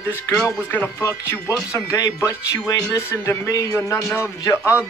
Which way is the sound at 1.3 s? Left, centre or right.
Left.